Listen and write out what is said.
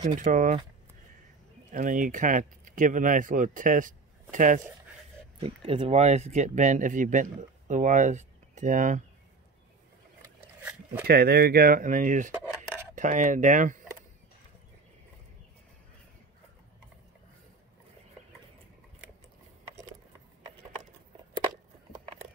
Controller, and then you kind of give a nice little test if the wires get bent, if you bent the wires down. Okay, there you go, and then you just tie it down.